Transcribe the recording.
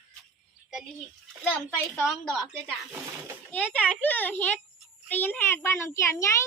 ก็เริ่มใส่ซองดอกเลยจ้ะ นี่จ้ะคือเฮ็ดตีนแหกบ้านหนองแก้มใหญ่